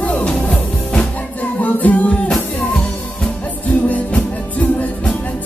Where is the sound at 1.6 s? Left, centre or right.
Left.